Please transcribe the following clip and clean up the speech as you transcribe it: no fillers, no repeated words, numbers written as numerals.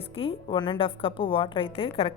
1.5 cup water అయితే correct.